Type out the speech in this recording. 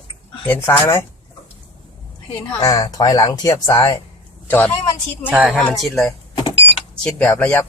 เห็นซ้ายไหม เห็นค่ะ ถอยหลังเทียบซ้าย จอด ให้มันชิดไหม ใช่ให้มันชิดเลย ชิดแบบระยะ